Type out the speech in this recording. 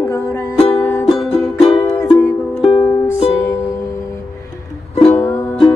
거라도 가지고 싶어.